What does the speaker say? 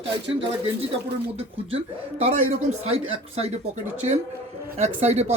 চাইছেন, যারা গেঞ্জি কাপড়ের মধ্যে খুঁজছেন, তারা এরকম সাইড, এক সাইডে পকেটে চেন, এক সাইডে।